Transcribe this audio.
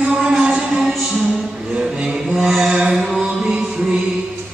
Your imagination, living there you'll be free.